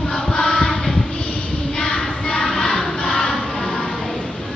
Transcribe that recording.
Gumawa ng di inaasahang bagay.